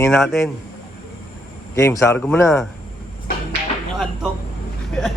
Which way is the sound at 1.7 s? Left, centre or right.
Centre.